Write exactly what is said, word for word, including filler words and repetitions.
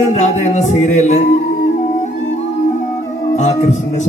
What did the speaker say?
രാധ എന്ന സീരിയലില് ആ കൃഷ്ണന്റെ.